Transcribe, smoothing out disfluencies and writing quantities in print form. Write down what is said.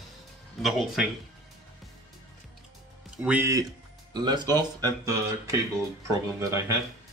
The whole thing. We left off at the cable problem that I had.